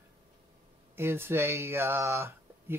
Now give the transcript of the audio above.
Is a you